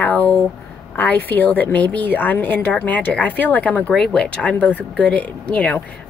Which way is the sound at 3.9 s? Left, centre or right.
Centre.